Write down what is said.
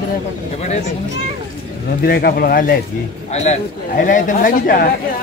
ନଦୀରେ କାପଲ ଆଇଲା କି? ଆଇଲା, ଆଇଲା, ଲଗି ଯା।